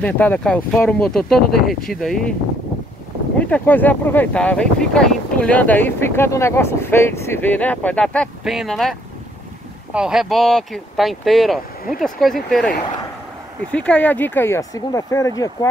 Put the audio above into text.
Dentada caiu fora, o motor todo derretido aí. Muita coisa é aproveitável. Aí fica aí entulhando aí, ficando um negócio feio de se ver, né, rapaz? Dá até pena, né? Ó, o reboque tá inteiro, ó. Muitas coisas inteiras aí. E fica aí a dica aí, ó. Segunda-feira, dia 4.